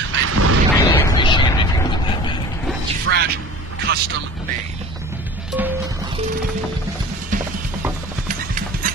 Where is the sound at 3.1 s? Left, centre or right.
Right.